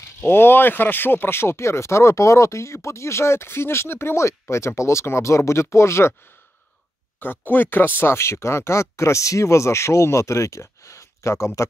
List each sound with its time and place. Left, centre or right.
0.2 s speech: left
7.2 s speech: left